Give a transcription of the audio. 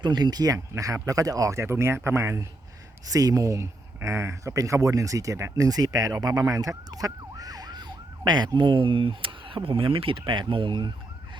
ช่วงเที่ยงๆนะครับ แล้วก็จะออกจากตรงเนี้ยประมาณ4โมง ก็เป็นขบวน 147นะ148 ออกมาประมาณสัก8โมงถ้าผมยังไม่ผิด8โมง